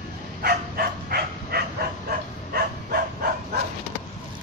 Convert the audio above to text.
(no speech)